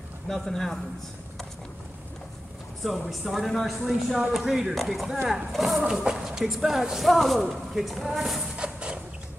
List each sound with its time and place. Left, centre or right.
0.3 s speech: centre
3.1 s speech: centre
5.8 s speech: centre
8.5 s a sound: right